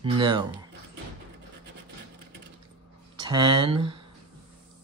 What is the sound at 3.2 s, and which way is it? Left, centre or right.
Speech, centre.